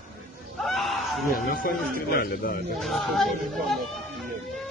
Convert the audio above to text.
Не, нас они стреляли, да.